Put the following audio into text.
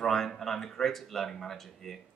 Ryan and I'm the Creative Learning Manager here.